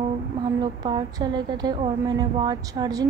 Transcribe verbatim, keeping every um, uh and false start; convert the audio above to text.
हम लोग पार्क चले गए थे और मैंने वॉच चार्जिंग।